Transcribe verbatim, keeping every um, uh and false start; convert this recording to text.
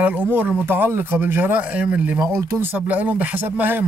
الأمور المتعلقة بالجرائم اللي معقول تنسب لهم بحسب مهامهم.